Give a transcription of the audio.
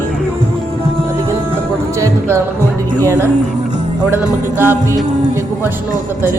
അതിങ്ങനെ തുടർച്ചയായിട്ട് നടന്നുകൊണ്ടിരിക്കുകയാണ്. അവിടെ നമുക്ക് കാപ്പിയും ലഘുഭക്ഷണവും ഒക്കെ തരും.